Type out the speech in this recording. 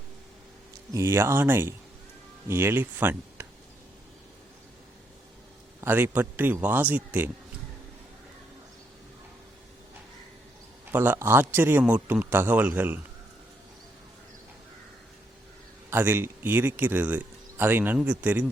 யானை, எலிஃபண்ட், அதை பற்றி வாசித்தேன். பல ஆச்சரியமூட்டும் தகவல்கள் அதில் இருக்கிறது. அதை நன்கு தெரிந்து.